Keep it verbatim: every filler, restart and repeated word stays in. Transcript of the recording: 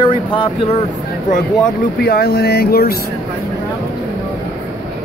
Very popular for our Guadalupe Island anglers.